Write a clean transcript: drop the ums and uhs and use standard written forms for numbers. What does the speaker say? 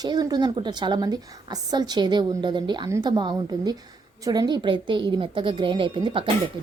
చేదు ఉంటుంది అనుకుంటారు చాలామంది, అస్సలు చేదే ఉండదండి, అంత బాగుంటుంది. చూడండి, ఇప్పుడైతే ఇది మెత్తగా గ్రైండ్ అయిపోయింది, పక్కన పెట్టింది.